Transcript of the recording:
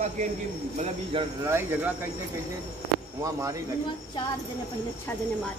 कि इनकी मतलब ये लड़ाई झगड़ा कैसे कैसे वहाँ मारे गए? हुआँ चार जने पहले, छह जने मारे।